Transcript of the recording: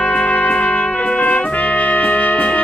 (no speech)